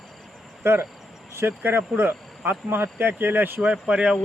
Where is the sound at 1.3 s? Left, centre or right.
Right.